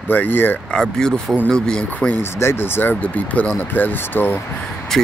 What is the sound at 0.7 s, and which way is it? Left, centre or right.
Speech, centre.